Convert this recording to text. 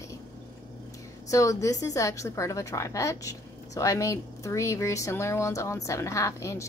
So this is actually part of a Tripatch. So I made three very similar ones on 7.5 inch